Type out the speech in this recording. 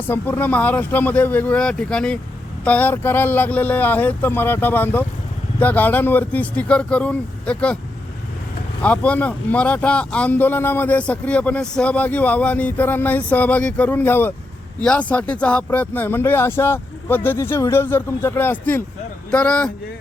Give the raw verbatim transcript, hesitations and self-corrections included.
संपूर्ण महाराष्ट्रामध्ये वेगवेगळ्या ठिकाणी तयार करायला लागलेले आहेत मराठा बांधव. त्या गाड्यांवरती स्टिकर करून एक आपण मराठा आंदोलनामध्ये सक्रियपणे सहभागी व्हावं आणि इतरांनाही सहभागी करून घ्यावं यासाठीचा हा प्रयत्न आहे. मंडळी, अशा पद्धतीचे व्हिडिओ जर तुमच्याकडे असतील तर.